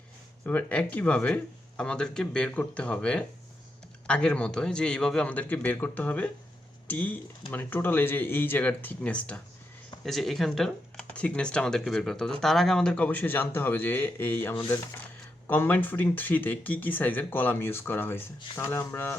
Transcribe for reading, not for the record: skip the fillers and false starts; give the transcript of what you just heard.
এবার একইভাবে আমাদেরকে বের করতে হবে আগের মতো, যে এইভাবে আমাদেরকে বের করতে হবে টি, মানে টোটাল এই যে এই জায়গার থিকনেসটা, এই যে এখানটার থিকনেসটা আমাদেরকে বের করতে হবে। তার আগে আমাদেরকে অবশ্যই জানতে হবে যে এই আমাদের কম্বাইন্ড ফুটিং থ্রিতে কী কী সাইজের কলাম ইউজ করা হয়েছে। তাহলে আমরা